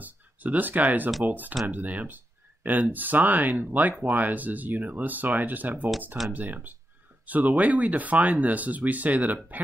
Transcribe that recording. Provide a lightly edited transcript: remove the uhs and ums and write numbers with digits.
So this guy is a volts times an amps. And sine, likewise, is unitless, so I just have volts times amps. So the way we define this is we say that a